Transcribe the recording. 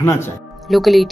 रहना चाहिए। Local.